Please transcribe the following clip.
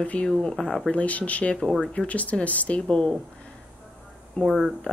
Of you, a relationship, or you're just in a stable, more